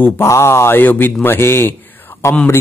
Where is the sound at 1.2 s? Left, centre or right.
Left.